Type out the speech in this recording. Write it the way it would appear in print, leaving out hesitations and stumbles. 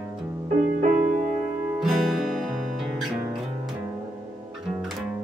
(no speech)